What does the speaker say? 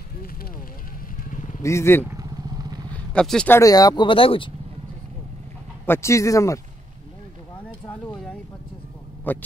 20 दिन। कब से स्टार्ट हो जाएगा आपको पता है कुछ? 25 दिसंबर। नहीं, दुकानें चालू हो जाएंगी 25 को।